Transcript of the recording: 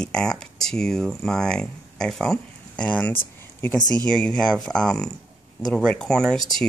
App to my iPhone, and you can see here you have little red corners to